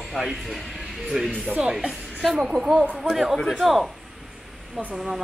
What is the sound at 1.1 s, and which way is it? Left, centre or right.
Speech, centre.